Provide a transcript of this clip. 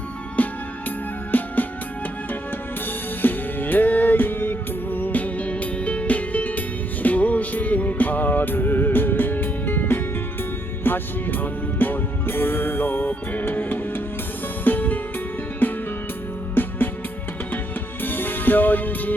귀에 익은 수신가를 다시 한번 불러본다. 편지.